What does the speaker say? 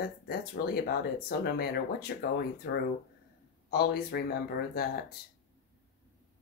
That's really about it. So no matter what you're going through, always remember that.